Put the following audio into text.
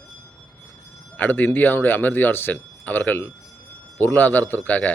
அடுத்து இந்தியாவுடைய அமர்த்தியா சென் அவர்கள் பொருளாதாரத்திற்காக.